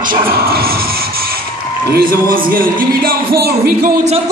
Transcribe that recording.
Ladies and gentlemen, once again, give it up for Rico.